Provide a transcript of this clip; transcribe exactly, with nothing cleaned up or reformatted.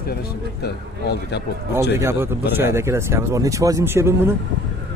Bitta oldi kapot. Oldi kapoti burchakda краска miz bor. Necha foiz shebin buni?